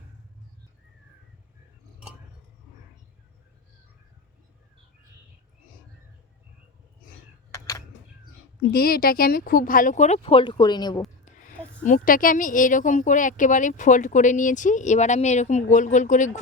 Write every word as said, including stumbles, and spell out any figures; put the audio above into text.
দিয়ে এটাকে আমি খুব ভালো করে ফোল্ড করে নেব। মুখটাকে আমি এইরকম করে একেবারে ফোল্ড করে নিয়েছি। এবার আমি এরকম গোল গোল করে।